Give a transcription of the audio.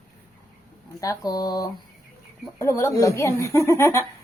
Ang tako. Alam, malaglag yan.